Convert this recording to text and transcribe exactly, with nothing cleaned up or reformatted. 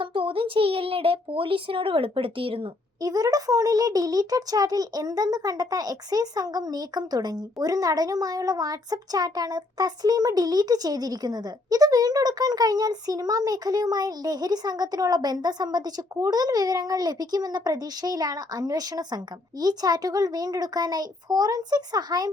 ചോദ്യം ചെയ്യലിനിടെ പോലീസിനോട് വെളിപ്പെടുത്തിയിരുന്നു. ഇവരുടെ ഫോണിലെ ഡിലീറ്റഡ് ചാറ്റിൽ എന്തെന്ന് കണ്ടെത്താൻ എക്സൈസ് സംഘം നീക്കം തുടങ്ങി. ഒരു നടനുമായുള്ള വാട്സ്ആപ്പ് ചാറ്റാണ് തസ്ലീമ ഡിലീറ്റ് ചെയ്തിരിക്കുന്നത്. ഇത് വീണ്ടെടുക്കാൻ കഴിഞ്ഞാൽ സിനിമാ മേഖലയുമായി ലഹരി സംഘത്തിനുള്ള ബന്ധം സംബന്ധിച്ച് കൂടുതൽ വിവരങ്ങൾ ലഭിക്കുമെന്ന പ്രതീക്ഷയിലാണ് അന്വേഷണ സംഘം. ഈ ചാറ്റുകൾ വീണ്ടെടുക്കാനായി ഫോറൻസിക് സഹായം.